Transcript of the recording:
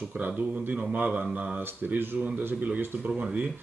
Κρατούν την ομάδα, να στηρίζουν τις επιλογές του προπονητή.